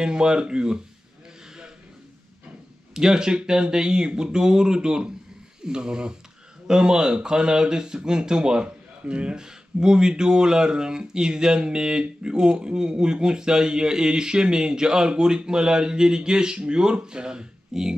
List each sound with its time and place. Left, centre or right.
0.0 s speech: centre
2.9 s speech: centre